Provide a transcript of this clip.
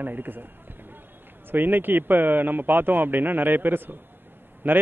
இருக்குது sir? So இன்றைக்கி இப்போ நம்ம பார்த்தோம் அப்படின்னா நிறைய பேர்.